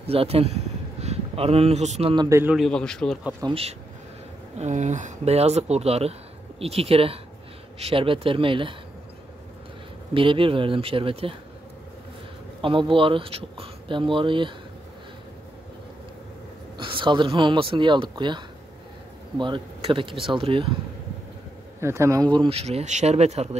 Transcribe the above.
Zaten arının nüfusundan da belli oluyor. Bakın şuralar patlamış. Beyazlık vurdu arı. İki kere şerbet vermeyle birebir verdim şerbeti. Ama bu arı çok, ben bu arıyı saldırgan olmasın diye aldık kuya. Bu arı köpek gibi saldırıyor. Evet, hemen vurmuş şuraya. Şerbet arkadaşlar.